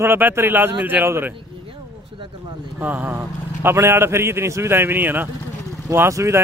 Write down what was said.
थोड़ा बेहतर इलाज मिल जाएगा उधर। वो सुविधा करवा लेंगे। हाँ, अपने आड़ फिर इतनी सुविधाएं भी नहीं है ना, वहाँ सुविधाएं।